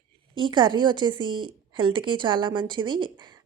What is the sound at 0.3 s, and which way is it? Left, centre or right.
A woman's voice, centre.